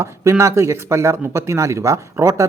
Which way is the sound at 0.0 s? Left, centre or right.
Right.